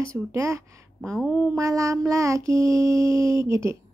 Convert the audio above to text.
Sudah mau malam lagi, nggih, Dek.